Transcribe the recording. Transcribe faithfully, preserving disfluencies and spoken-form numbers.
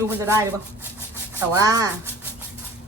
รู้มันจะได้หรือเปล่า แต่ว่า